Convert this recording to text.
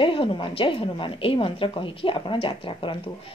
ଜୟ ହନୁମାନ, ଜୟ ହନୁମାନ, ଏଇ ମନ୍ତ୍ର କହିକି ଆପଣ ଯାତ୍ରା କରନ୍ତୁ।